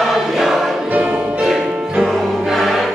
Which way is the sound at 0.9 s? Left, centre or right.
Right.